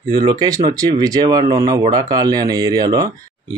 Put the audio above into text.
ఇది లొకేషన్ వచ్చి విజయవాడలో ఉన్న వుడా కాలనీ అనే ఏరియాలో.